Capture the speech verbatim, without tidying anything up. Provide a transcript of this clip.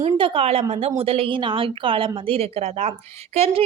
நீண்ட காலம் வந்து முதலையின் ஆயுட்காலம் வந்து இருக்கிறதா. ஹென்றி.